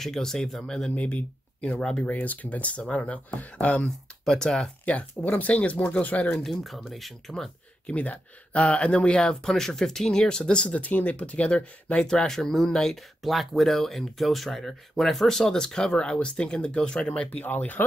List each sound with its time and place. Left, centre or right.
0.0 s speech: centre
0.9 s speech: left
2.0 s speech: left
4.3 s speech: centre
4.8 s speech: left
6.4 s speech: centre
7.8 s speech: left